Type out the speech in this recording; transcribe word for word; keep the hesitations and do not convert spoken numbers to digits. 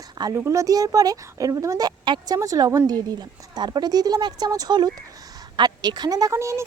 আলুগুলো দেওয়ার পরে এর মধ্যে এক চামচ লবণ দিয়ে দিলাম, তারপরে দিয়ে দিলাম এক চামচ হলুদ। আর এখানে দেখো নিয়ে নিচ্ছি।